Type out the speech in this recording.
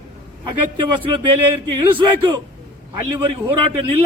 ಅಗತ್ಯ ವಸ್ತುಗಳ ಬೆಲೆ ಏರಿಕೆ ಇಳಿಸಬೇಕು. ಅಲ್ಲಿವರೆಗೆ ಹೋರಾಟ ನಿಲ್ಲ.